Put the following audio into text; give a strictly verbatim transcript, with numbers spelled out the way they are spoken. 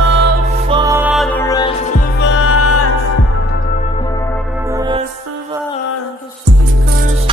For the rest of us, the rest of us.